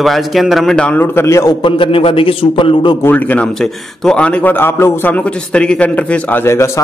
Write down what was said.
Device के अंदर हमने डाउनलोड कर लिया। ओपन करने के बाद देखिए super ludo gold के नाम से, तो आने के बाद आप लोगों के सामने कुछ इस तरीके का इंटरफेस आ जाएगा।